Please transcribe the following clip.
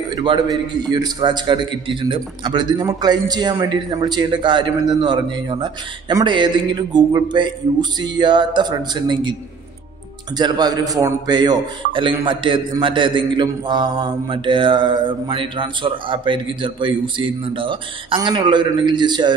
ഒരുപാട് പേർക്ക് ഈ ഒരു സ്ക്രാച്ച് കാർഡ് കിട്ടിയിട്ടുണ്ട്. അപ്പോൾ ഇത് നമ്മൾ ക്ലെയിം ചെയ്യാൻ വേണ്ടിയിട്ട് നമ്മൾ ചെയ്യേണ്ട കാര്യം എന്തെന്ന് പറഞ്ഞു കഴിഞ്ഞാൽ, നമ്മുടെ ഏതെങ്കിലും ഗൂഗിൾ പേ യൂസ് ചെയ്യാത്ത ഫ്രണ്ട്സ് ഉണ്ടെങ്കിൽ ചിലപ്പോൾ അവർ ഫോൺ പേയോ അല്ലെങ്കിൽ മറ്റേതെങ്കിലും മറ്റേ മണി ട്രാൻസ്ഫർ ആപ്പായിരിക്കും ചിലപ്പോൾ യൂസ് ചെയ്യുന്നുണ്ടാവുക. അങ്ങനെയുള്ളവരുണ്ടെങ്കിൽ ജസ്റ്റ്.